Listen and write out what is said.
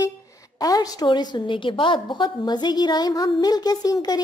Add story सुनने के बाद बहुत मजे की राइम हम मिल के सिंग करेंगे।